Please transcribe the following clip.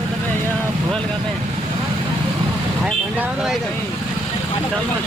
તમે અહીંયા ભુવાલ ગામે.